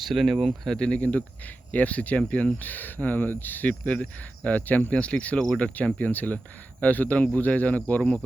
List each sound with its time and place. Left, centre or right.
0.0 s speech: centre
0.7 s speech: centre